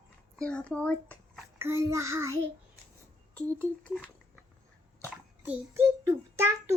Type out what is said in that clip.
Robot कर रहा है। T T T T T.